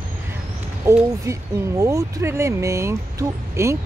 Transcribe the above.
Houve um outro elemento em